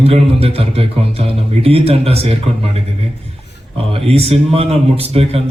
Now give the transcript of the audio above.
ಜನಗಳ ಮುಂದೆ ತರಬೇಕು ಅಂತ ನಮ್ಮ ಇಡೀ ತಂಡ ಸೇರ್ಕೊಂಡು ಮಾಡಿದ್ದೀವಿ. ಈ ಸಿನಿಮಾನ ಮುಟ್ಸ್ಬೇಕಂದ್ರೆ.